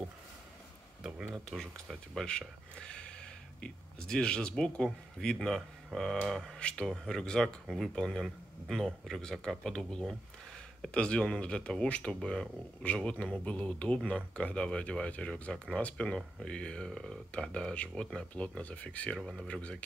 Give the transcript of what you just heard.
Довольно тоже, кстати, большая. И здесь же сбоку видно, что рюкзак выполнен, дно рюкзака под углом. Это сделано для того, чтобы животному было удобно, когда вы одеваете рюкзак на спину, и тогда животное плотно зафиксировано в рюкзаке.